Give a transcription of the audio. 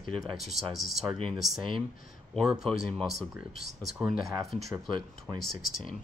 Exercises targeting the same or opposing muscle groups. That's according to Half and Triplett, 2016.